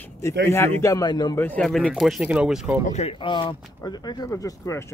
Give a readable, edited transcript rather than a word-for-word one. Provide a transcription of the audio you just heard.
If you got my number, if you have any question, you can always call me. Okay, I have a just question.